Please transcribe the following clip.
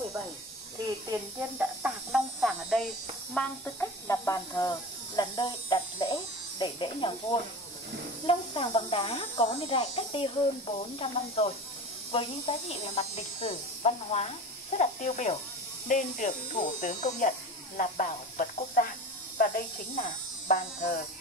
17 thì tiền nhân đã tạc Long Sàng ở đây mang tư cách là bàn thờ, là nơi đặt lễ để lễ nhà vua. Long Sàng bằng đá có niên đại cách đây hơn 400 năm rồi, với những giá trị về mặt lịch sử, văn hóa rất là tiêu biểu nên được Thủ tướng công nhận là bảo vật quốc gia. Và đây chính là bàn thờ.